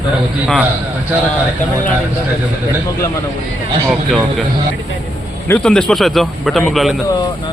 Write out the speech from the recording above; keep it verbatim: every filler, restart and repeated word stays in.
ಹಾಂ. ಪ್ರಚಾರ ಕಾರ್ಯಕ್ರಮವನ್ನು ನಡೆಸ್ತಾ ಇದ್ದೇವೆ. ಓಕೆ ಓಕೆ ನೀವು ತಂದು ಎಷ್ಟು ವರ್ಷ ಆಯಿತು ಬೆಟ್ಟಮಗ್ಲಲ್ಲಿಂದ?